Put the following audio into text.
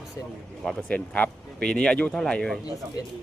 100%ครับ ปีนี้อายุเท่าไหร่เอ่ย 21